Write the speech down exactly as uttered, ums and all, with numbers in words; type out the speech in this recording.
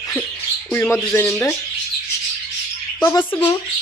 Uyuma düzeninde. Babası bu.